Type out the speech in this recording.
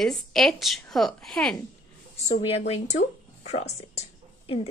Is H, H, hen. So we are going to cross it in this.